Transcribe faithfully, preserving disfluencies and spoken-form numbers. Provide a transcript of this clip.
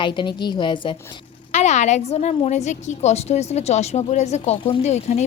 টাইটানিকই হয়ে যায়। আর আর একজনের মনে যে কি কষ্ট হয়েছিল চশমা পরে যে কখন দিয়ে ওইখানেই।